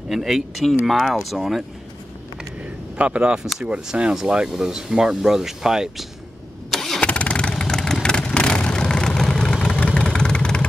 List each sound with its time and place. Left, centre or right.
0.1 s speech: centre
3.0 s speech: right
6.7 s engine starting: centre
7.0 s vehicle: left